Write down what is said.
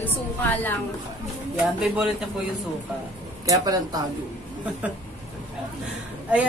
Suka lang. Yan, favorite niya po yung suka. Kaya palang tago. Ayan.